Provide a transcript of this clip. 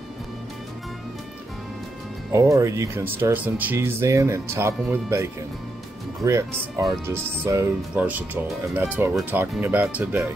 Or you can stir some cheese in and top them with bacon. Grits are just so versatile, and that's what we're talking about today.